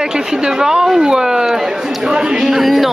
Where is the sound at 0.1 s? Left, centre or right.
Centre.